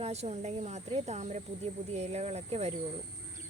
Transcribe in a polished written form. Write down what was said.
ഉണ്ടെങ്കിൽ മാത്രമേ താമര പുതിയ പുതിയ ഇലകളൊക്കെ വരുള്ളൂ.